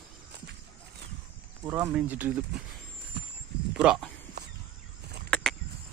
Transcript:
புறா மேய்ஞ்சிட்டு இருக்குது. புறா.